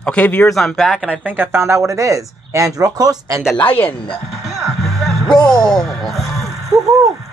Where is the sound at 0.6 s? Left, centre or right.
Centre.